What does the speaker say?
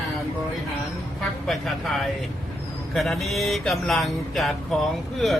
านบริหารพรรคประชาไทย ขณะนี้กำลังจัดของเพื่อ